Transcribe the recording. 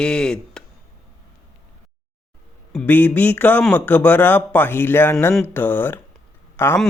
बीबी का मकबरा पाहिल्यानंतर.